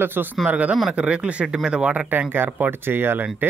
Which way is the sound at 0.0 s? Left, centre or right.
Right.